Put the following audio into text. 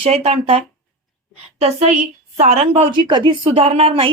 ताणताय? तसंही सारंग भाऊजी कधीच सुधारणार नाही.